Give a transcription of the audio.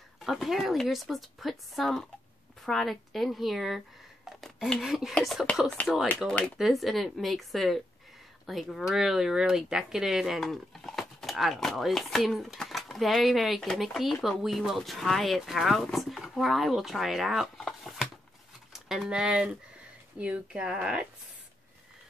Apparently you're supposed to put some product in here and then you're supposed to like go like this, and it makes it like really, really decadent, and I don't know, it seems very, very gimmicky, but we will try it out, or I will try it out. And then you got